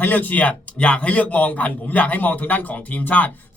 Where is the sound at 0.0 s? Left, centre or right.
Left.